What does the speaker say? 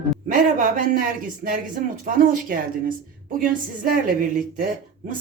Merhaba, ben Nergis. Nergis'in mutfağına hoş geldiniz. Bugün sizlerle birlikte